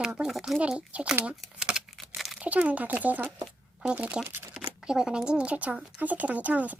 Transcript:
들어가고 이것도 한별이 출처예요. 출처는 다 게재해서 보내드릴게요. 그리고 이거 맨지님 출처 한 세트당 2,000원에서.